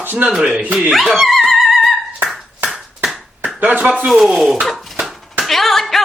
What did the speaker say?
신난 노래 시작! 다 같이 박수!